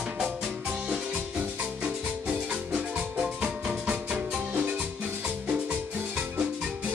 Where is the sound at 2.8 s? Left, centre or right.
Centre.